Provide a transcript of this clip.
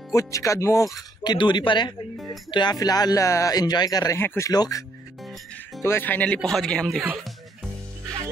कुछ कदमों की दूरी पर है। तो यहाँ फिलहाल एंजॉय कर रहे हैं कुछ लोग। तो गाइस फाइनली पहुँच गए हम, देखो।